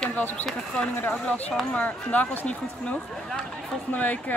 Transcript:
Was op zich in Groningen daar ook last van, maar vandaag was het niet goed genoeg. Volgende week.